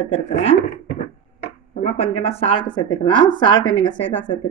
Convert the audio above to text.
சேர்த்துருக்குறேன். ரொம்ப கொஞ்சமாக சால்ட்டு சேர்த்துக்கலாம். சால்ட்டு நீங்கள் சேர்த்தா.